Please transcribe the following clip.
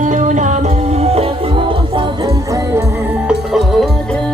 ดูหน้ามันแต่หัวสาวเดินไทยแลนด์โอ้เธอ